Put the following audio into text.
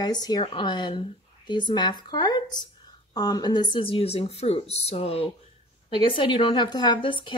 Guys, here on these math cards, and this is using fruit. So like I said, you don't have to have this kit.